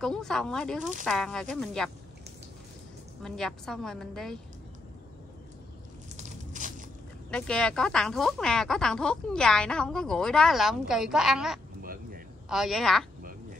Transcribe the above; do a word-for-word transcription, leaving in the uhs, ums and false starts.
Cúng xong á, điếu thuốc tàn rồi cái mình dập. Mình dập xong rồi mình đi. Đây kìa, có tàn thuốc nè, có tàn thuốc dài nó không có gụi đó là ông Kỳ có ăn á. Ờ vậy hả?